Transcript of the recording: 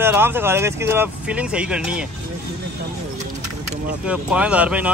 आराम से खा लेगा, इसकी ज़रा फीलिंग सही करनी है। 5000 रुपये।